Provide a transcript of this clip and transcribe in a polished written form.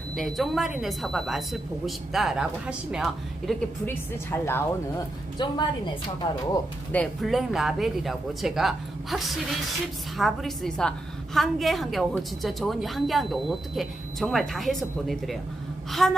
네, 쪽마리네 사과 맛을 보고 싶다라고 하시면 이렇게 Brix 잘 나오는 쪽마리네 사과로, 네, 블랙 라벨이라고 제가 확실히 14 Brix 이상 한 개 한 개, 진짜 저 언니 한 개 한 개 어떻게 정말 다 해서 보내드려요. 하나.